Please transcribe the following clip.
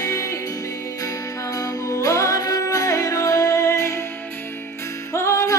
Become one right away.